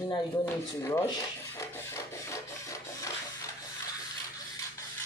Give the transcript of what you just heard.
You don't need to rush.